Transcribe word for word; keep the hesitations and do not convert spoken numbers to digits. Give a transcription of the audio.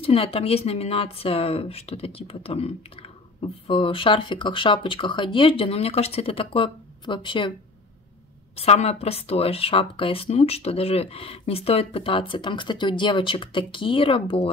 Там есть номинация, что-то типа там в шарфиках, шапочках, одежде, но мне кажется, это такое вообще самое простое, шапка и снуд, что даже не стоит пытаться. Там, кстати, у девочек такие работы.